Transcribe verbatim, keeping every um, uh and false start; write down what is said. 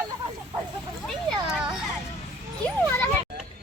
কি মজা।